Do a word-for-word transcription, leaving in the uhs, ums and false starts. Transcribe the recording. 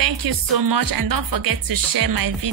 Thank you so much, and don't forget to share my video.